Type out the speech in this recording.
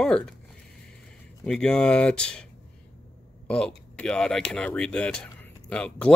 Card. We got... Oh, God, I cannot read that. Oh,